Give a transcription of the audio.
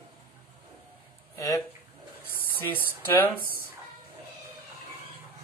Existence.